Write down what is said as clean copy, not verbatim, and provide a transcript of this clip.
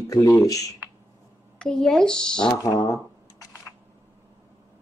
Клещ. Клещ? Ага.